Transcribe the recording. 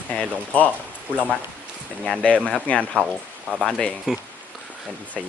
แห่หลวงพ่อคุรมะ เป็นงานเดิมนะครับ งานเผาบ้านตัวเอง เป็นสี